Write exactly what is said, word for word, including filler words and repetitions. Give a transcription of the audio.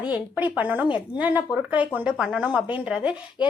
எப்படி பண்ணணும், என்னென்ன பொருட்களை கொண்டு பண்ணணும் அப்படின்றது.